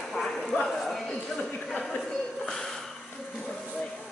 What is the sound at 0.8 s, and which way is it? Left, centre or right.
A capella, centre.